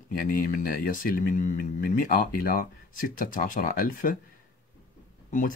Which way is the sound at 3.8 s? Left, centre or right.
Left.